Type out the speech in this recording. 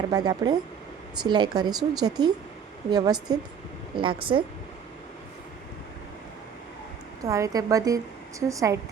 ત્યારબાદ આપણે સિલાઈ કરીશું, જેથી વ્યવસ્થિત લાગશે. તો આવી રીતે બધી જ સાઈડ.